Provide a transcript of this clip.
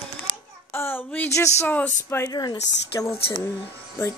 We just saw a spider and a skeleton, like,